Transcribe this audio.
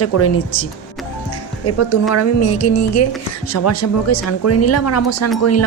করে নিচ্ছি। এরপর তনু আর আমি মেয়েকে নিয়ে গিয়ে সাবান শ্যাম্পুকে স্নান করে নিলাম, আর আমিও স্নান করে নিলাম।